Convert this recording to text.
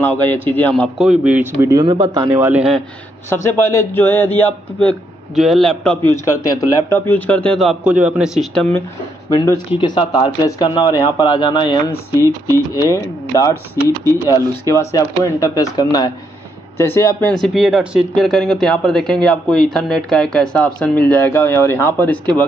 होगा, ये चीज़ें हम आपको इस वीडियो में बताने वाले हैं। सबसे पहले जो है यदि आप जो है लैपटॉप यूज करते हैं तो आपको जो है अपने सिस्टम में विंडोज़ की के साथ are press करना और यहाँ पर आ जाना ncpa.cpl। उसके बाद से आपको एंटर प्रेस करना है। जैसे आप ncpa.cpl करेंगे तो यहाँ पर देखेंगे आपको ईथरनेट का एक ऐसा ऑप्शन मिल जाएगा और यहाँ पर इसके बगल